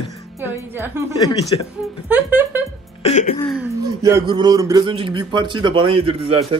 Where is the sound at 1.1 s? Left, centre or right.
Centre.